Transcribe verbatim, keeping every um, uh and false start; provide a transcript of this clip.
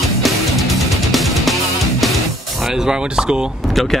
All right, this is where I went to school. Go Cats.